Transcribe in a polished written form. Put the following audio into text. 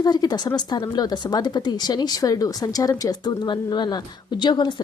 వారికి దశమ స్థానంలో దశమాధిపతి శనీశ్వరుడు సంచారం చేస్తున్నందువలన ఉద్యోగంలో